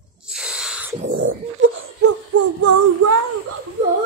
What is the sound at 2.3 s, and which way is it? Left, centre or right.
Female singing, right.